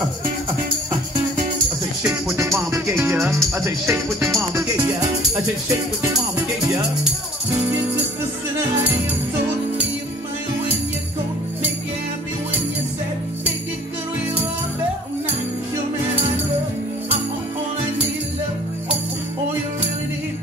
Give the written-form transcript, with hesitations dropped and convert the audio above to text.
I say shake what your mama gave ya. I say shake what your mama gave ya. I say shake what your mama gave ya. You're just a sinner, I am told me you're fine when you're cold. Make you happy when you're sad. Make it good when you are bad. I'm not human, I love. All I need is love. All you really need.